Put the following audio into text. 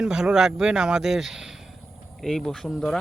ভালো রাখবেন আমাদের এই বসুন্ধরা।